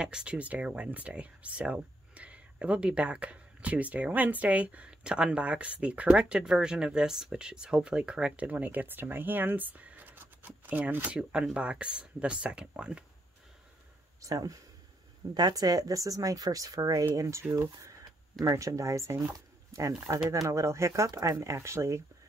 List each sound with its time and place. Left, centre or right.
0.0 s speech: centre
14.2 s speech: right
15.3 s speech: right
20.3 s speech: right